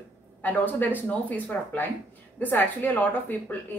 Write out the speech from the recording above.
And also there is no fees for applying. This actually a lot of people.